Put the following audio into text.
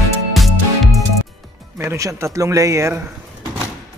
Meron siyang tatlong layer.